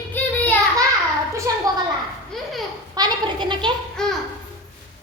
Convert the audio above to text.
ಟ್ಯೂಷನ್ಗೆ ಹೋಗಲ್ಲ? ಪಾನಿಪುರಿ ತಿನ್ನಕ್ಕೆ.